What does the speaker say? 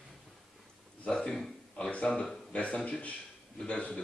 Zatim Aleksandar Desančić, 1990.